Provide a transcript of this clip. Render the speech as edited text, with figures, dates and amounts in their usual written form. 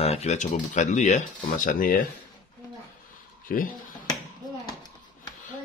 Nah, kita coba buka dulu ya kemasannya ya. Oke.